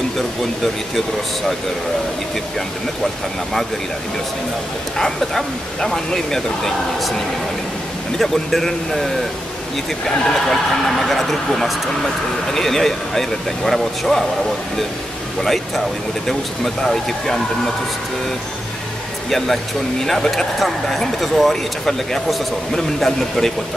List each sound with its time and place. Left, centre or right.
4.9 s speech: centre
8.2 s speech: centre
15.4 s speech: centre
19.3 s speech: centre